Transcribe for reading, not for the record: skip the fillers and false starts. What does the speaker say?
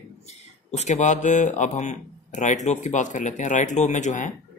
उसके बाद अब हम राइट लोब की बात कर लेते हैं। राइट लोब में जो है